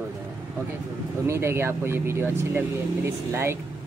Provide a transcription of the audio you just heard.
हो जाएगा। ओके, उम्मीद है कि आपको ये वीडियो अच्छी लगी है। Please like.